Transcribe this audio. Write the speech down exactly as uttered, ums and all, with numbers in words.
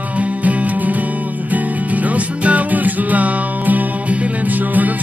Just when I was low, feeling short of.